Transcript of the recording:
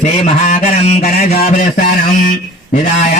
Shri మహాగణం గణజాబిస్థానం నిదాయ.